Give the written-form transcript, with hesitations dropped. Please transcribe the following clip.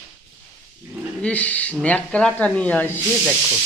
ইস, ন্যাকড়াটা নিয়ে আসি দেখো।